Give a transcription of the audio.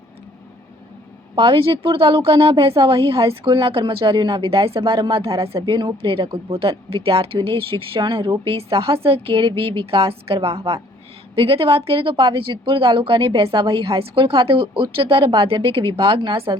પાવીજેતપુર તાલુકાના ભેંસાવહી હાઈસ્કૂલના કર્મચારીઓના વિદાય સમારંભમાં ધારાસભ્યનું પ્રેરક ઉદ્બોધન, વિદ્યાર્થીઓને શિક્ષણ રૂપી સાહસ કેળવી વિકાસ કરવા આહવાન. વિગતે વાત કરીએ તો પાવીજેતપુર તાલુકાની ભેંસાવહી હાઈસ્કૂલ ખાતે ઉચ્ચતર માધ્યમિક વિભાગના.